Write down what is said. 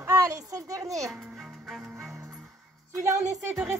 Allez, c'est le dernier. Celui-là, on essaie de rester.